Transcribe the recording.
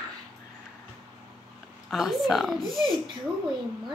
Awesome. Ew, this is gooey.